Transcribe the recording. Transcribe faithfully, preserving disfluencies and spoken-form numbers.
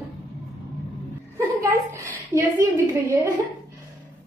Guys ये अजीब दिख रही है।